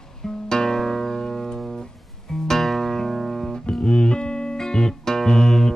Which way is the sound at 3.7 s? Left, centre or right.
Centre.